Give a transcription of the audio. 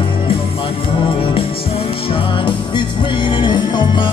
You're my golden sunshine. It's raining in your